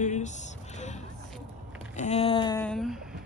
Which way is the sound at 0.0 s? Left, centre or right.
Left.